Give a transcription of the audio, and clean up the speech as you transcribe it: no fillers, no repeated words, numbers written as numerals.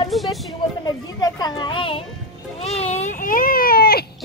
N'u bɛ fini ko fɛnɛ ji tɛ kanga.